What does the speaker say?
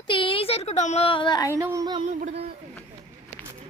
തേനീച്ചായിരിക്കും നമ്മൾ. അതിന്റെ മുമ്പ് നമ്മൾ ഇവിടുന്ന്.